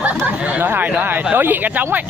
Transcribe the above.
Nói hai, đối diện cái trống ấy.